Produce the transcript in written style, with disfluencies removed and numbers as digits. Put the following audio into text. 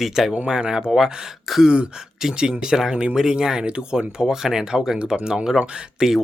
ดีใจมากๆนะครับเพราะว่าคือจริงๆชนะครั้งนี้ไม่ได้ง่ายนะทุกคนเพราะว่าคะแนนเท่ากันคือแบบน้องก็ต้องตี